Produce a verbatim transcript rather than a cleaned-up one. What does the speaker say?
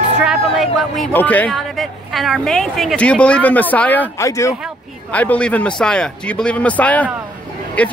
Extrapolate what we want Okay. out of it. And our main thing is Do you believe in Messiah? I do. I believe in Messiah. Do you believe in Messiah? No. If